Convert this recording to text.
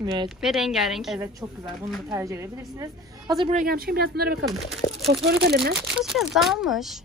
Ve rengarenk. Evet, çok güzel. Bunu da tercih edebilirsiniz. Hazır buraya gelmişken biraz bunlara bakalım. Fosforlu kalemler. Bu biraz dağılmış.